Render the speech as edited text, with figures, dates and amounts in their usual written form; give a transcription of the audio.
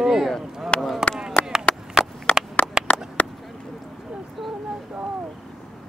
Yeah. Come on. Let's go, let's go.